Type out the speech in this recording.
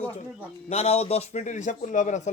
না না, ও 10 মিনিটের হিসাব করলে হবে না।